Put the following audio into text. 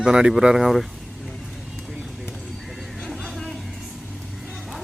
இப்போ அடி போகிறாருங்க அவரு.